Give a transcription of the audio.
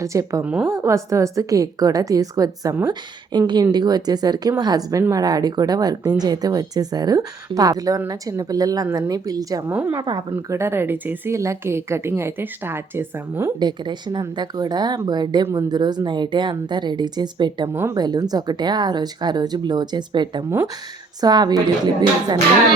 చెప్పాము. వస్తూ వస్తూ కేక్ కూడా తీసుకువచ్చాము. ఇంక ఇంటికి వచ్చేసరికి మా హస్బెండ్, మా డాడీ కూడా వర్క్ నుంచి అయితే వచ్చేసారు. వీధిలో ఉన్న చిన్నపిల్లలందరినీ పిలిచాము. మా పాపను కూడా రెడీ చేసి ఇలా కేక్ కటింగ్ అయితే స్టార్ట్ చేసాము. డెకరేషన్ అంతా కూడా బర్త్డే ముందు రోజు నైటే అంతా రెడీ చేసి పెట్టాము. బెలూన్స్ ఒకటే ఆ రోజుకి ఆ రోజు బ్లో చేసి పెట్టాము. సో ఆ వీడియో క్లిప్పింగ్స్ అన్నీ.